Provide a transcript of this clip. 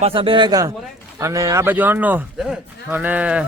પાછા બે ગયા અને આ બાજુ અન્નો અને.